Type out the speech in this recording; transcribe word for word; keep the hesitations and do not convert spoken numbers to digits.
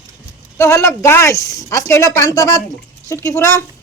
তো hello guys, আজকে হইলো পান্তা ভাত শুটকি পুরা।